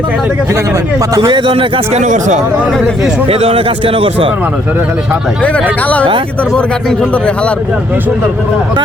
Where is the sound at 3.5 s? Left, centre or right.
Right.